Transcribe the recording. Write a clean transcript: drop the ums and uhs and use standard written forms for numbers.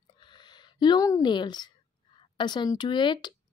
Long nails accentuate